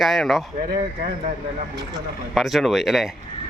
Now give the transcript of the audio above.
കായുണ്ടോ? പറിച്ചോണ്ട് പോയി അല്ലേ?